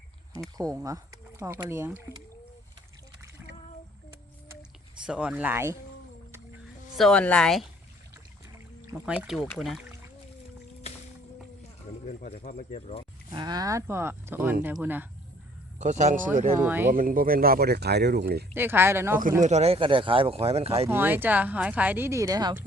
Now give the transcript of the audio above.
หอยโข่งเหรอ พ่อก็เลี้ยง สะออนหลาย สะออนหลาย บักหอยจูบพู้นนะ เดี๋ยวมื้ออื่นพ่อจะพามาเก็บหรอก ปาดพ่อ สะออนแท้พู้นนะ เขาสั่งซื้อได้ลูก โอ้ย หอย ว่ามันบ่แม่นว่าบ่ได้ขายได้ลูกนี่ ได้ขายแล้วเนาะ เอาขึ้นมือเท่าใดก็ได้ขาย บักหอยมันขายดี หอยจ้ะ หอยขายดีๆ เลยค่ะ